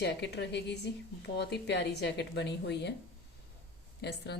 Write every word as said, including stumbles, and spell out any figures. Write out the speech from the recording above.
جیکٹ رہے گی جی، بہت ہی پیاری جیکٹ بنی ہوئی ہے اس طرح۔